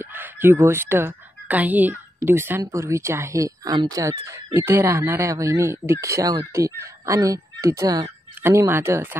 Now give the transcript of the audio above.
ही गोष्ट काही दिवसांपूर्वीची आहे. आमच्याच इथे राहणाऱ्या वहिनी दीक्षा होती आणि तिचं आणि माझं.